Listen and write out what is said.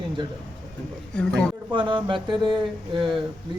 انجرڈ ہے۔ بھانا مہتے دے پولیس۔